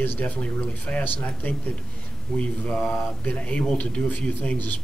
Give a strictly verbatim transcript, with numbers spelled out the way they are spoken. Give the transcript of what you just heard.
Is definitely really fast, and I think that we've uh, been able to do a few things.